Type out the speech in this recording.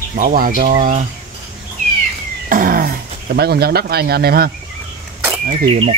Bỏ vào cho mấy con rắn đất ăn anh em ha. Đấy thì một.